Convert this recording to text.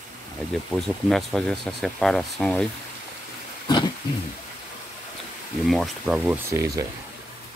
Aí depois eu começo a fazer essa separação aí. E mostro pra vocês aí.